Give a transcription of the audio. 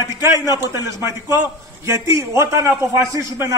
Είναι αποτελεσματικό, γιατί όταν αποφασίσουμε να